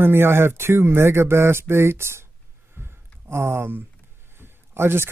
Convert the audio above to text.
I have two Megabass baits. I just